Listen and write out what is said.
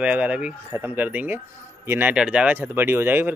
वगैरह भी ख़त्म कर देंगे। ये नेट हट जाएगा, छत बड़ी हो जाएगी, फिर।